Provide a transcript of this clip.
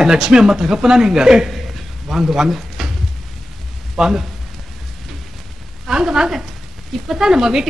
லட்சுமி அம்மா தகப்பனா நீங்க? வாங்க வாங்க வாங்க வாங்க வாங்க. இப்பதான் நம்ம வீட்டுக்கு.